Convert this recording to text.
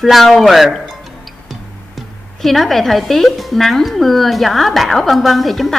Flower. Khi nói về thời tiết, nắng, mưa, gió, bão vân vân thì chúng ta.